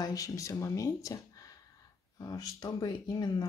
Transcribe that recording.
Моменте, чтобы именно.